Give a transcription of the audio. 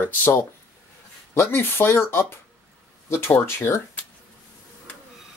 So let me fire up the torch here.